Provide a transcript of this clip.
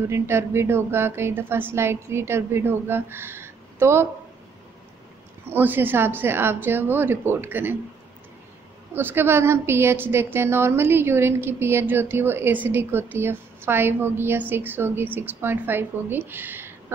Urine turbid होगा, कई दफ़ा स्लाइटली टर्बिड होगा, तो उस हिसाब से आप जो है वो रिपोर्ट करें। उसके बाद हम पीएच देखते हैं। नॉर्मली यूरिन की पीएच जो होती है वो एसिडिक होती है, 5 होगी या 6 होगी, 6.5 होगी।